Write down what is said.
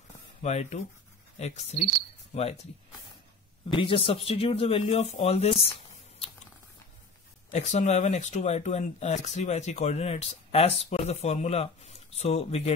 y2, x3, y3. We just substitute the value of all this x1, y1, x2, y2 and x3, y3 coordinates as per the formula. So we get